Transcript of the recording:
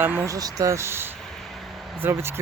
Ale możesz też zrobić.